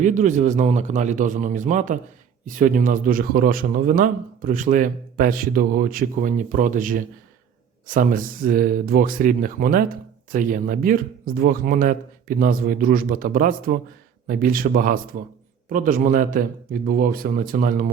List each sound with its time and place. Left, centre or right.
0.0 s speech: right